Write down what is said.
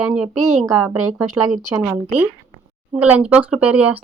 అని చెప్పి ఇంకా బ్రేక్ఫాస్ట్ లాగా ఇచ్చాను వాళ్ళకి. ఇంకా lunch box prepare చేస్తున్నాను.